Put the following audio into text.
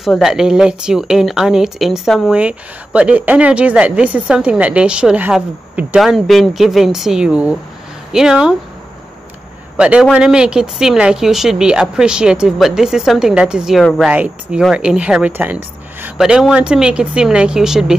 That they let you in on it in some way, but the energy is that this is something that they should have done, been given to you, you know, but they want to make it seem like you should be appreciative, but this is something that is your right, your inheritance. But they want to make it seem like you should be